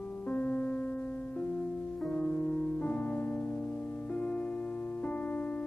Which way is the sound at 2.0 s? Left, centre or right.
Centre.